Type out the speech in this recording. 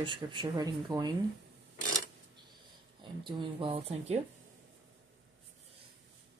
Your scripture writing going? I am doing well, thank you.